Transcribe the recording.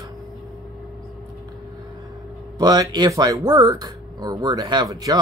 But if I work, or were to have a job,